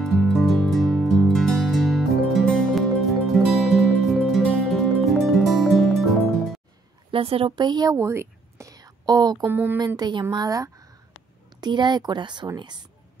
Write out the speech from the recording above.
La Ceropegia woodii, o comúnmente llamada tira de corazones.